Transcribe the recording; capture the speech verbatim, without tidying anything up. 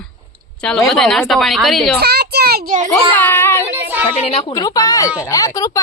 ચાલો, બધા નાસ્તા પાણી કરી લો. કૃપાલ. ચટણી નાખું ને? કૃપાલ, એ કૃપાલ.